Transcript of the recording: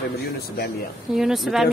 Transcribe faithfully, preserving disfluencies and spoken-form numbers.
مليون وسبعمية. مليون وسبعمية.